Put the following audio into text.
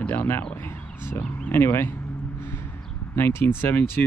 Down that way. So anyway, 1972